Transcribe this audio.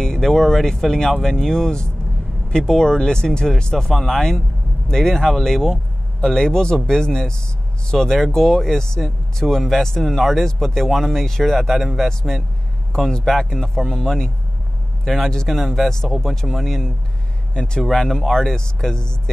They were already filling out venues. People were listening to their stuff online. They didn't have a label. A label's a business. So their goal is to invest in an artist, but they want to make sure that that investment comes back in the form of money. They're not just going to invest a whole bunch of money into random artists because